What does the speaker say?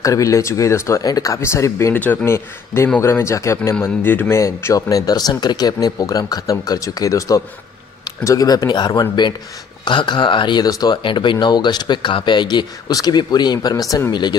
कर भी ले चुके हैं दोस्तों। एंड काफ़ी सारी बैंड जो अपनी देवमोगरा में जाके अपने मंदिर में जो अपने दर्शन करके अपने प्रोग्राम खत्म कर चुके हैं दोस्तों। जो कि भाई अपनी R1 band कहाँ कहाँ आ रही है दोस्तों, एंड भाई 9 अगस्त पे कहाँ पे आएगी उसकी भी पूरी इंफॉर्मेशन मिलेगी।